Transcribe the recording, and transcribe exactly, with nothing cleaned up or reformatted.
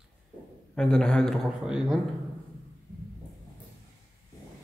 عندنا هذه الغرفة أيضا.